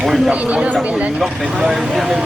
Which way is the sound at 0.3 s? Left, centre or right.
Right.